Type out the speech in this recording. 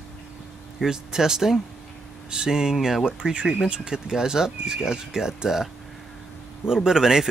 Here's the testing, seeing what pre-treatments will get the guys up. These guys have got a little bit of an aphid